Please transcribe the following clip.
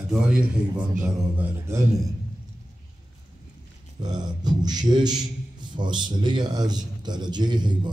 ادای حیوان درآوردن و پوشش فاصله از درجه حیوان.